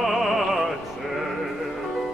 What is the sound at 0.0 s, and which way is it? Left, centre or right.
Opera, centre.